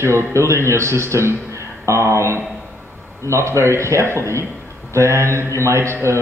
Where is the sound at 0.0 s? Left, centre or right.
Right.